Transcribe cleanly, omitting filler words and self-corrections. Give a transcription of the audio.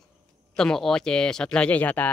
Tuaj mus ua ces suav dlawg yeej yog tas.